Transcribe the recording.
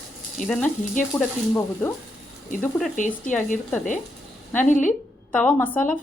ಇದನ್ನು ಹೀಗೆ ಕೂಡ ತಿನ್ನಬಹುದು, ಇದು ಕೂಡ ಟೇಸ್ಟಿಯಾಗಿರ್ತದೆ. ನಾನಿಲ್ಲಿ ತವಾ ಮಸಾಲ.